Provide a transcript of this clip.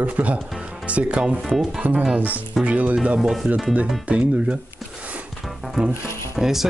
Pra secar um pouco, né? O gelo ali da bota já tá derretendo já. É isso.